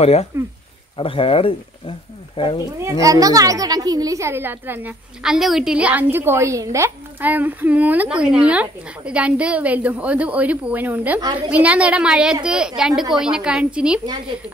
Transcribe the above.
പറയാ അവിടെ ഹെയർ. എന്താ കാണിക്കട്ടെ, എനിക്ക് ഇംഗ്ലീഷ് അറിയില്ല, അത്ര തന്നെ. എന്റെ വീട്ടിൽ 5 കോഴിയുണ്ട്. 3 കുഞ്ഞും 2 വലുതും ഒരു പൂവനും ഉണ്ട്. പിന്നെ ഇവിടെ മഴയത്ത് 2 കോഴിനെ കാണിച്ചിനി.